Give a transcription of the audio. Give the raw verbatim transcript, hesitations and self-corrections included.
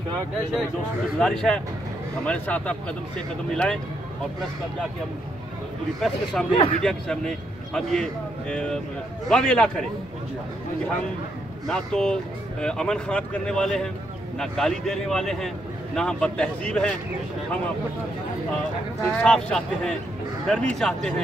दोस्तों से गुजारिश है, हमारे साथ आप कदम से कदम मिलाएं और प्रेस क्लब जाके हम पूरी प्रेस के सामने, मीडिया के सामने हम ये वावेला करें कि हम ना तो अमन ख़राब करने वाले हैं, ना गाली देने वाले हैं, ना हम बदतहजीब हैं। हम इंसाफ चाहते हैं, नरमी चाहते हैं।